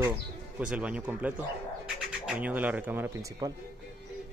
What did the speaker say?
Pues el baño completo, baño de la recámara principal.